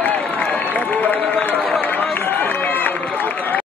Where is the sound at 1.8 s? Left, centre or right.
Left.